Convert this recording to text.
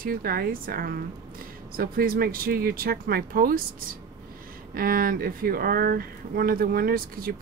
Too, guys. So please make sure you check my post, and if you are one of the winners, could you